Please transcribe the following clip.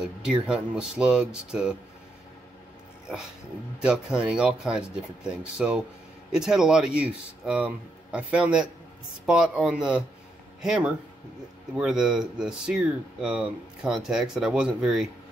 Deer hunting with slugs to duck hunting, all kinds of different things. So it's had a lot of use. I found that spot on the hammer where the sear contacts that I wasn't very